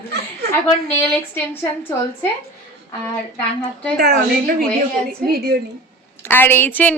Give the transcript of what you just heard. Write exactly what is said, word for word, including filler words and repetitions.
এখন nail extension চলছে, আর ডান হাতটা অলরেডি হয়ে গেছে। ভিডিও নেই। আর এই যে।